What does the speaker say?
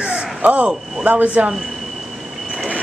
Oh, that was.